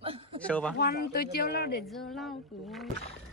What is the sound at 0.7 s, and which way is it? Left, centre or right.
Speech, left.